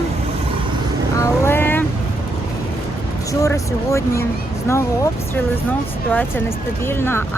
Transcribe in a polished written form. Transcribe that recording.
Але вчора, сьогодні знову обстріли, знову ситуація нестабільна.